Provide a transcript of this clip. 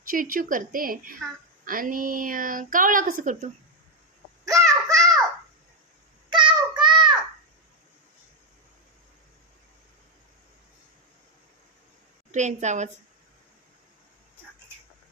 चिवचिव करते. हा. आणि कावळा कसं करतो? काव काव काव काव. ट्रेनचा आवाज.